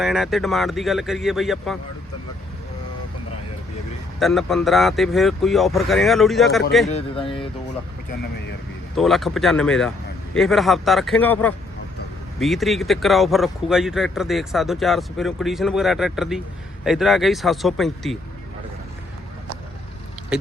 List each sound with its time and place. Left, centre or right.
0.0 s speech: centre
4.2 s speech: centre
6.9 s speech: centre
9.0 s speech: centre
20.3 s rodents: centre